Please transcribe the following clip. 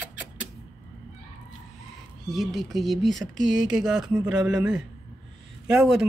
ये देखो, ये भी सबकी एक एक आँख में प्रॉब्लम है। क्या हुआ तुम?